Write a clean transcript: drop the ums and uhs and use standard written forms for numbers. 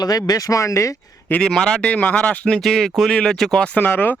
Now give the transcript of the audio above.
అదే భీష్మ అండి. ఇది మరాఠీ మహారాష్ట్ర నుంచి కూలీలు వచ్చి కోస్తున్నారు.